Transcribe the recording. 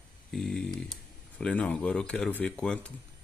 E falei, não, agora eu quero ver quanto.